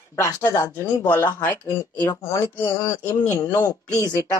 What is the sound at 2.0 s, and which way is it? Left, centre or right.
Speech, left.